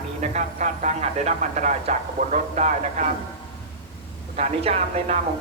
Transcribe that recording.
นีนะครับพลาดพลั้งอาจได้รับอันตรายจากขบวนรถได้นะครับ สถานีชะอำในนามอง